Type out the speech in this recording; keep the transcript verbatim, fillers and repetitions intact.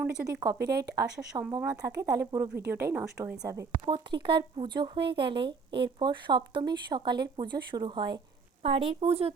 যদি কপিরাইট আসার সম্ভাবনা থাকে তাহলে পুরো ভিডিওটাই নষ্ট হয়ে যাবে। পত্রিকার পুজো হয়ে গেলে এরপর সপ্তমীর সকালের পুজো শুরু হয়। বাড়ির পুজো।